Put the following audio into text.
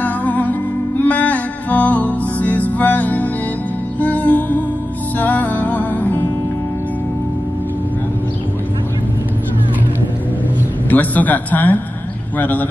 My pulse is running loose. Do I still got time? We're at 11.